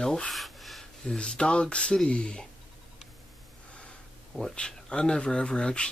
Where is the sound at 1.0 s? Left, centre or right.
Centre.